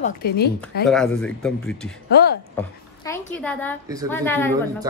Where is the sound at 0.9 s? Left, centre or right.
Centre.